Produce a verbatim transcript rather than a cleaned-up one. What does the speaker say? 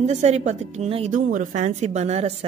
இந்த சாரீ பார்த்துக்கிட்டிங்கன்னா இதுவும் ஒரு ஃபேன்சி பனாரஸ்.